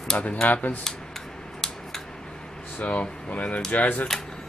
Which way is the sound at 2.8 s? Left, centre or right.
Left.